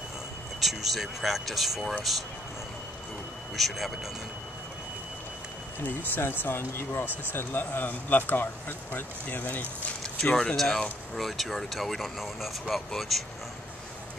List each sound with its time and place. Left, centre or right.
0.6 s speech: centre
3.5 s speech: centre
5.9 s speech: left
10.3 s speech: centre